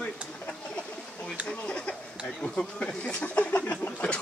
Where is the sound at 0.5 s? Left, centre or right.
Centre.